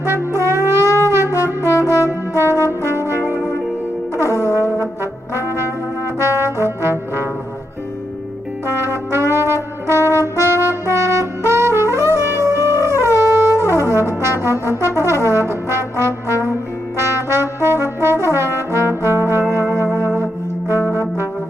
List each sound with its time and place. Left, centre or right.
0.0 s wind instrument: right
0.8 s wind instrument: left
1.9 s brass instrument: right
4.2 s brass instrument: right
6.1 s brass instrument: right
8.6 s brass instrument: right
14.4 s trombone: right
20.2 s music: right
20.8 s music: left